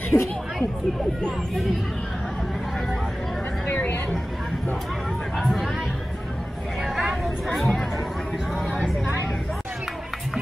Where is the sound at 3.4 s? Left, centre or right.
Left.